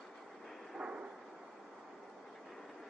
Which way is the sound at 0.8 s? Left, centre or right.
Right.